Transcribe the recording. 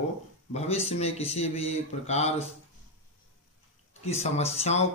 भविष्य में किसी भी प्रकार की समस्याओं।